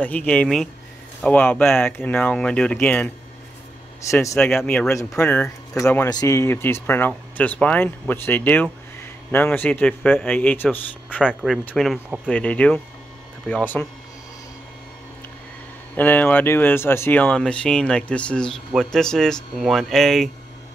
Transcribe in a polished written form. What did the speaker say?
He gave me a while back, and now I'm going to do it again since I got me a resin printer, because I want to see if these print out just fine, which they do. Now I'm going to see if they fit a HO track right between them. Hopefully they do. That'd be awesome. And then what I do is I see on my machine, like this is what this is, 1A.